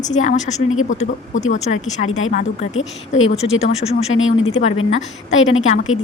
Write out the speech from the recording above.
যে আমার শাশুড়ি নাকি প্রতি প্রতি বছর আর কি শাড়ি দেয় মা দুর্গাকে। তো এবছর যেহেতু আমার শ্বশুরমশাই নেই, উনি দিতে পারবেন না, তাই এটা নাকি আমাকেই।